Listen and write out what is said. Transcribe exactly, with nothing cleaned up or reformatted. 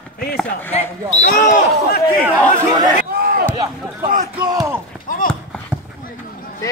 Presa! No! Marco! Vamos!